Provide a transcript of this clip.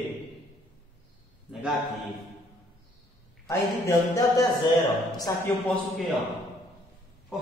Negativo. Aí de delta, delta é zero, ó. Isso aqui eu posso o quê, ó?